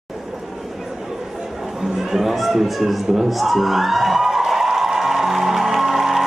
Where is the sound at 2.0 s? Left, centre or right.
Centre.